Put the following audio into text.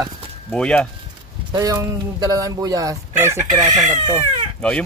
Buya. So yung dalawang buya, 13 pirasong ganito. No, yung